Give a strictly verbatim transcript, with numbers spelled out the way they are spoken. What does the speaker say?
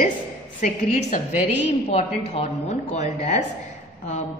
This secretes a very important hormone called as um,